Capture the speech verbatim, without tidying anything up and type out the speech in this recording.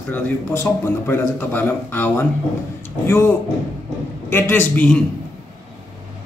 यो सबभन्दा पहिला चाहिँ तपाईँहरूलाई आह्वान, यो एड्रेसविहीन।